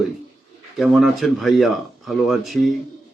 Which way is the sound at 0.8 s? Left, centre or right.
Centre.